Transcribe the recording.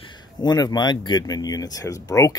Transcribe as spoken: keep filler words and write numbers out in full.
One of my Goodman units has broken.